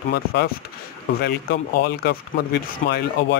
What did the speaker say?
First, welcome all customer with smile, avoid.